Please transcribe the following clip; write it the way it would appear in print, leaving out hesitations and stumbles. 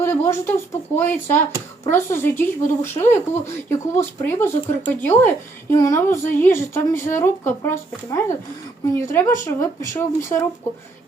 Ви не можете успокоїтися. Просто зайдіть в одну машину, яку вас прийме за крокодила, і вона вас заріже. Там м'ясорубка просто, понимаєте? Мені треба, щоб ви пішли в м'ясорубку.